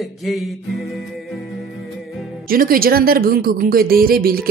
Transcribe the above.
Кейитет. Жөнөкөй жарандар бүгүнкү күнгө дейре бийликке.